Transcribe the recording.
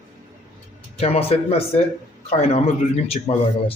Temas etmezse kaynağımız düzgün çıkmaz arkadaşlar.